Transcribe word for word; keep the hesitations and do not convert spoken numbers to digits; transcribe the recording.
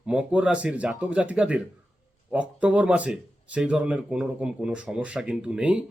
মকর রাশির জাতক জাতিকাদের অক্টোবর মাসে সেই ধরনের কোনো রকম কোনো সমস্যা কিন্তু নেই।